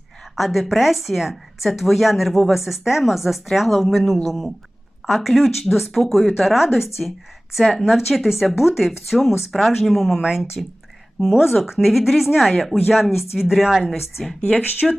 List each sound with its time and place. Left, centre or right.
0.3 s speech: centre
11.4 s speech: centre
14.4 s speech: left